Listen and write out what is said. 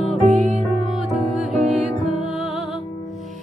위로 드릴까.